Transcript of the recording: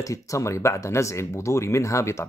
التمر بعد نزع البذور منها.